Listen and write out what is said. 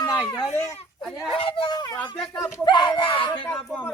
ના રે. અરે, હાથે કાપવો પડે, હાથે કાપવો.